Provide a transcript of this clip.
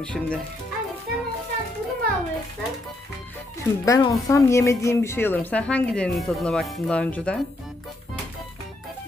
Şimdi. Anne sen olsan bunu mu alırsın? Şimdi ben olsam yemediğim bir şey alırım. Sen hangilerinin tadına baktın daha önceden?